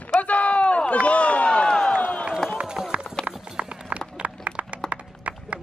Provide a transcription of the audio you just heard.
발사!